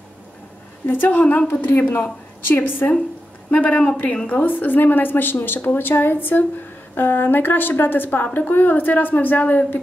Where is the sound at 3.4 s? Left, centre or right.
Left.